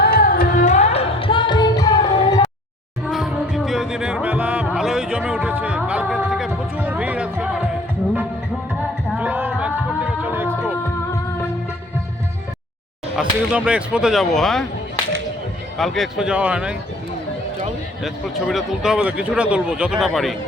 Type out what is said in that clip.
দ্বিতীয় দিনের মেলা ভালোই জমে উঠেছে, কালকের থেকে প্রচুর ভিড় আজকে মাঠে। চলো এক্সপোর দিকে চলো, এক্সপো। আজকে কিন্তু আমরা এক্সপোতে যাবো। হ্যাঁ, কালকে এক্সপো যাওয়া হয় নাই। চল। এক্সপোর ছবিটা তুলতে হবে তো, কিছুটা তুলবো যতটা পারি।